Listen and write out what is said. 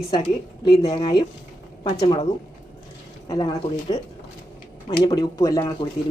മിക്സാക്കി ഉള്ളിയും തേങ്ങായും പച്ചമുളകും എല്ലാം കൂടെ കൂടിയിട്ട് മഞ്ഞൾപ്പൊടി ഉപ്പും എല്ലാം കൂടെ കൂടി.